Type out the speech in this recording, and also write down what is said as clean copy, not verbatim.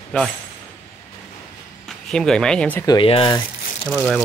Rồi, khi em gửi máy thì em sẽ gửi cho mọi người.